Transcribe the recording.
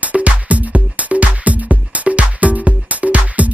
(no speech)